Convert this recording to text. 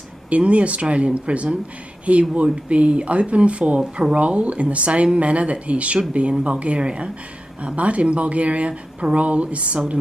In the Australian prison. He would be open for parole in the same manner that he should be in Bulgaria, but in Bulgaria, parole is seldom.